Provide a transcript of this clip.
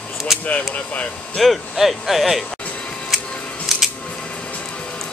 Just one day, when I fire. Dude, hey, hey, hey.